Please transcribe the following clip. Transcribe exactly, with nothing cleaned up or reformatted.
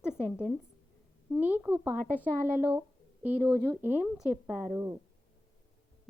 Sentence, నీకు పాఠశాలలో ఈరోజు ఏం చెప్పారు?